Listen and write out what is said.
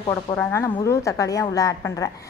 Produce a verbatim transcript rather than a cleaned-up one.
போட போகிறோம். அதனால் நான் முழு தக்காளியாக உள்ளே ஆட் பண்ணுறேன்.